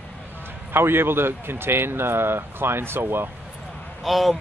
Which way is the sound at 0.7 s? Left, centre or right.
Right.